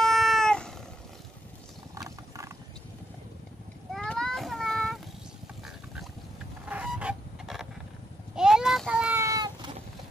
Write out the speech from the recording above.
Yellow color. Yellow color.